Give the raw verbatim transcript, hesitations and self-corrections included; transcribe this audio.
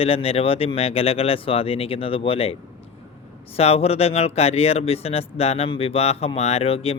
നിരവധി മേഖലകളെ സ്വാധീനിക്കുന്നതുപോലെ സൗഹൃദങ്ങൾ കരിയർ, ബിസിനസ്, ധനം, വിവാഹം, ആരോഗ്യം.